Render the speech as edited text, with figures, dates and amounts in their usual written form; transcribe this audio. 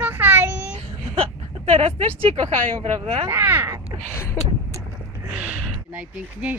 Kochali. Teraz też cię kochają, prawda? Tak. Najpiękniejszy.